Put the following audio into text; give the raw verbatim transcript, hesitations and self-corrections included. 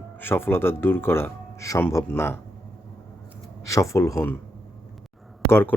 সফলতা দূর করা সম্ভব না। সফল হন। কর্কট।